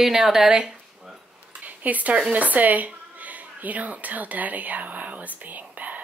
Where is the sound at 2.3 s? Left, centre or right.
Right.